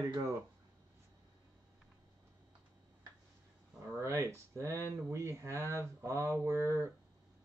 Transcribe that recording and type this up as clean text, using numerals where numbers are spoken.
To go. All right, then we have our